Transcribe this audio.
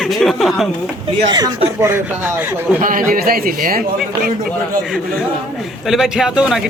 নিয়ে আসান, তারপরে টাকা। হ্যাঁ, চাইছিলে। তাহলে ভাই ঠেয়াতেও নাকি।